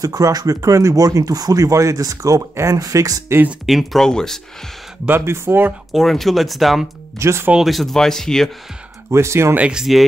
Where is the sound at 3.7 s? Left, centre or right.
Centre.